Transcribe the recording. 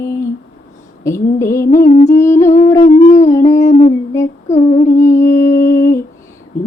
എന്റെ നെഞ്ചിലുറങ്ങണ മുല്ലക്കൊടിയേ.